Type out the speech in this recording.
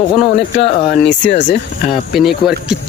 ওখানে অনেকটা নিচে আছে, প্যানিক হওয়ার।